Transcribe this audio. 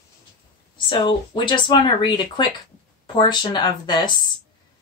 So we just want to read a quick portion of this.